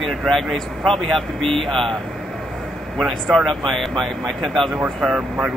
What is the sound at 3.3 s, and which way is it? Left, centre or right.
Speech, centre.